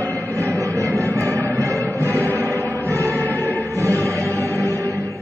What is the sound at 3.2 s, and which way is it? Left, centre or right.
Music, left.